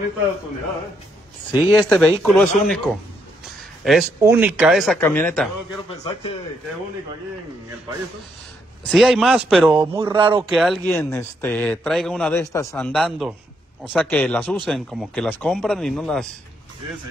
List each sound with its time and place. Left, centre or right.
1.5 s a man's voice: centre
8.8 s a man's voice: centre
9.7 s speech: centre
10.5 s a man's voice: centre